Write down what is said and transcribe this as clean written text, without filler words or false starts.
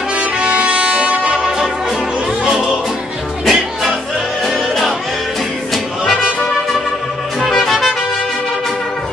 Con gusto y placer a felicidad.